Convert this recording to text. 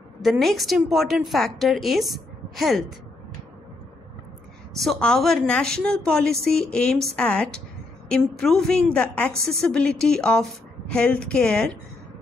The next important factor is health. So our national policy aims at improving the accessibility of healthcare.